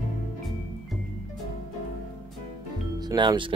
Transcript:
So now I'm just going